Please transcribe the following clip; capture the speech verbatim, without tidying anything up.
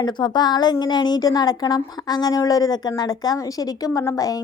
അപ്പോൾ ആൾ ഇങ്ങനെ എണീറ്റ് നടക്കണം, അങ്ങനെയുള്ളൊരിതൊക്കെ നടക്കാം. ശരിക്കും പറഞ്ഞാൽ.